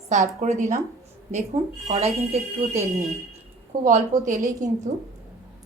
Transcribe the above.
Serve করে দিলাম। দেখুন, কড়াই কিন্তু একটু তেল নেই, খুব অল্প তেলেই কিন্তু।